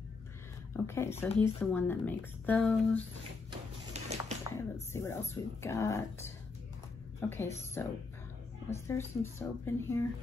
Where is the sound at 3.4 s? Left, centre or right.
Centre.